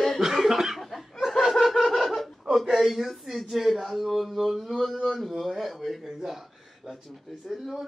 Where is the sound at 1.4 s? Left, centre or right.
Centre.